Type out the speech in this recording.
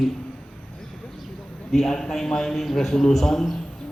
The anti-mining resolution.